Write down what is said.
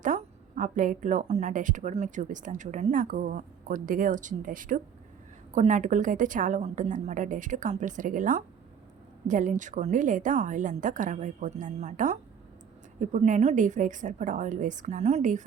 ఆ ప్లేట్లో ఉన్న డస్ట్ కూడా మీకు చూపిస్తాను చూడండి. నాకు కొద్దిగా వచ్చింది డస్ట్. కొన్ని అటుకులకైతే చాలా ఉంటుందన్నమాట డస్ట్. కంపల్సరీగా ఇలా జల్లించుకోండి, లేదా ఆయిల్ అంతా ఖరాబ్ అయిపోతుంది అనమాట. ఇప్పుడు నేను డీప్ ఫ్రైకి సరిపడా ఆయిల్ వేసుకున్నాను. డీప్